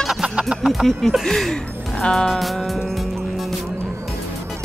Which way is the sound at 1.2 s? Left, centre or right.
Centre.